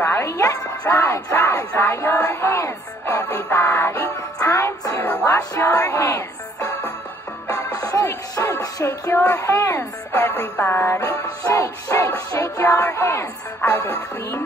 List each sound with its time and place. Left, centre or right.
0.0 s speech: left
0.8 s speech: left
1.1 s a sound: left
1.8 s music: left
7.4 s music: left
9.4 s a sound: left
9.7 s speech: left
11.1 s music: left
12.6 s a sound: left
13.6 s speech: left